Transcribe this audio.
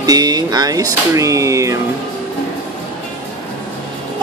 Eating ice cream.